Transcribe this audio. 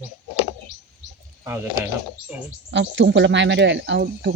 ข้าวใส่ไก่ครับ เอาถุงผลไม้มาด้วย เอาถุง